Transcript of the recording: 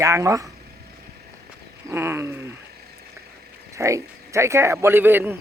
ยางเนาะ ใช้แค่บริเวณ